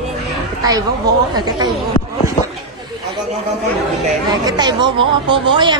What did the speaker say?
Cái tay vỗ vỗ, cái tay vỗ vỗ. Này, cái tay vỗ vỗ, vỗ vỗ em.